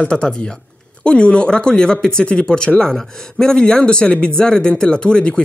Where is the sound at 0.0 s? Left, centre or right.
Centre.